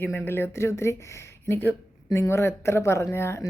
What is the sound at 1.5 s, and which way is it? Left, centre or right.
Speech, left.